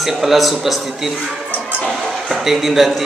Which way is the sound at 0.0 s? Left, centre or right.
Centre.